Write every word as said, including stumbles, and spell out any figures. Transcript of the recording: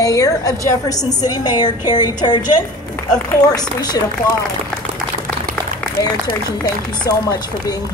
Mayor of Jefferson City, Mayor Carrie Tergin. Of course, we should applaud. Mayor Tergin, thank you so much for being